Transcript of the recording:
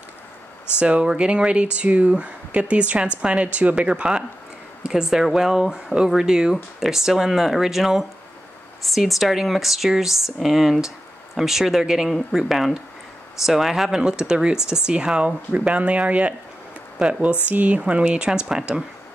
So we're getting ready to get these transplanted to a bigger pot because they're well overdue. They're still in the original seed starting mixtures, and I'm sure they're getting rootbound. So I haven't looked at the roots to see how rootbound they are yet, but we'll see when we transplant them.